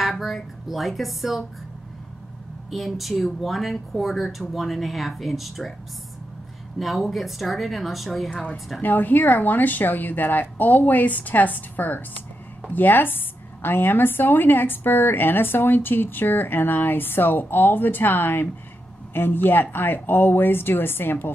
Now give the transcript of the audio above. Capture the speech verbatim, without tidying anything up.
Fabric like a silk into one and quarter to one and a half inch strips. Now we'll get started and I'll show you how it's done. Now here I want to show you that I always test first. Yes, I am a sewing expert and a sewing teacher, and I sew all the time, and yet I always do a sample.